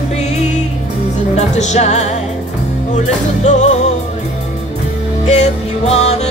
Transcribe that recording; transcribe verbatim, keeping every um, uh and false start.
Beams enough to shine. Oh, listen, Lord, if you wanna.